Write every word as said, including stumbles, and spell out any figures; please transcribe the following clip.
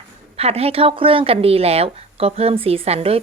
ผัดให้เข้าเครื่องกันดีแล้ว ก็เพิ่มสีสันด้วย